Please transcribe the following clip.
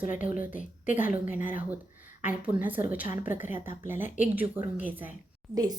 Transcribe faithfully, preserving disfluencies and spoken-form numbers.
ठेवले होते ते घालून घेणार आहोत आणि पुन्हा सर्व छान प्रकारे आता आपल्याला एकजीव करून घ्यायचं आहे. देसी.